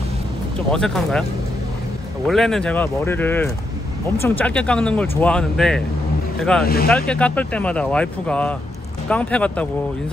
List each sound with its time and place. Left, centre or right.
0.7 s speech: centre
2.2 s speech: centre
6.6 s speech: left
7.1 s speech: centre